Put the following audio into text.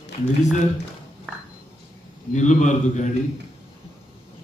Vijay sir, ನಿಲ್ಲಬಾರ್ದು ಗಾಡಿ.